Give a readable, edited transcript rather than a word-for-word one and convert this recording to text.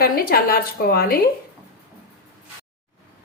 వాటర్ని చల్లార్చుకోవాలి.